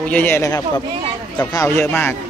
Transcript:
เยอะแยะเลยครับ กับข้าวเยอะมาก